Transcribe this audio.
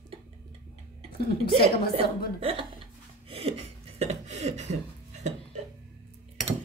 Não consegue amassar uma banana.